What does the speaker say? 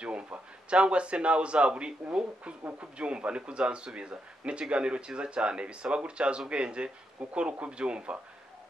Ubyumva, cyangwa se nawe uzaba uri uwo uko ubyumva niko uzansubiza. Ni ikiganiro cyiza cyane, bisaba gutyaza ubwenge, gukora uko ubyumva.